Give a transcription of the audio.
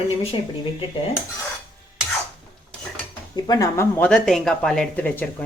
நிமிஷம் இப்படி விட்டுட்டு இப்போ நம்ம மொத தேங்காய் பால் எடுத்து வச்சுருக்கோம்.